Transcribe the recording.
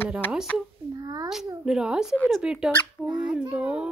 नाराज हो? नाराज है मेरा बेटा? ओए।